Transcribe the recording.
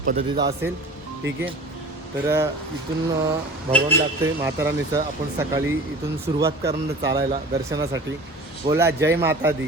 पद्धतीचा असेल. ठीक आहे, तर इथून भवन लागतंय माताराणीचं. आपण सकाळी इथून सुरुवात करणार चालायला दर्शनासाठी. बोला जय माता दी.